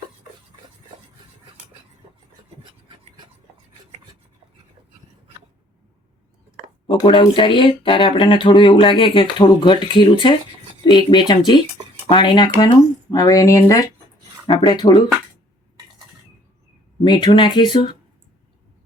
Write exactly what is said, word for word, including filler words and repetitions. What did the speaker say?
પકોડા ઉતારીએ ત્યારે આપણને થોડું એવું લાગે કે થોડું ઘટ ખીરું છે, તો એક બે ચમચી પાણી નાખવાનું. હવે એની અંદર આપણે થોડું મીઠું નાખીશું.